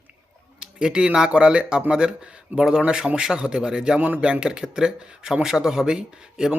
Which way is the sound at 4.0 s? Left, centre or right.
Right.